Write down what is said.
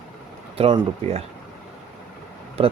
3 રૂપિયા.